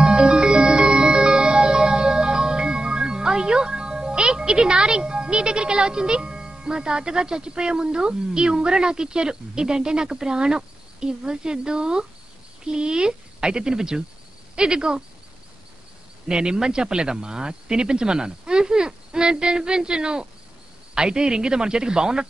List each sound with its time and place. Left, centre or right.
0.0 s music: right
12.6 s speech: right
16.3 s speech: right